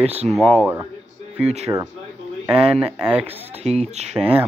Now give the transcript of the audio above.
Grayson Waller, future NXT champ.